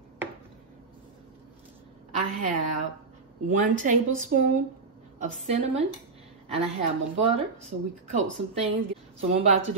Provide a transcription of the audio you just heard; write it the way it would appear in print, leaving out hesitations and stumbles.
I have 1 tablespoon of cinnamon, and I have my butter so we can coat some things. So what I'm about to do.